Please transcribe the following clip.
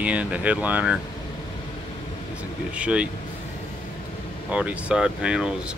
End, the headliner is in good shape. All these side panels